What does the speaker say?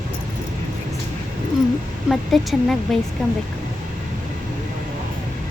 ಮತ್ತೆ ಚೆನ್ನಾಗಿ ಬೇಯಿಸ್ಕೊಬೇಕು.